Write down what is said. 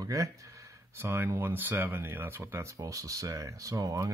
Okay, sine 170, that's what that's supposed to say. So I'm